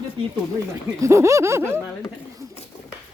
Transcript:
จะตีตูดด้วยอีกหน่อย มาแล้วเนี่ย